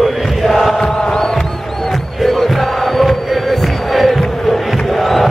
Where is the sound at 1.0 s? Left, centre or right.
Left.